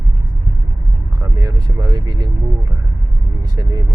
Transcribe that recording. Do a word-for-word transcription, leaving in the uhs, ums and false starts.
Baka meron siya mabibiling mura. Minsan may.